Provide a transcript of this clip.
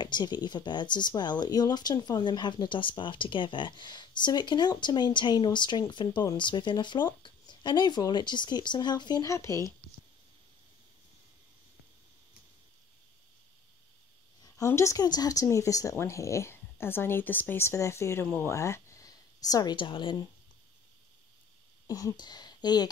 Activity for birds as well. You'll often find them having a dustbath together, so it can help to maintain or strengthen bonds within a flock, and overall it just keeps them healthy and happy. I'm just going to have to move this little one here as I need the space for their food and water. Sorry, darling. Here you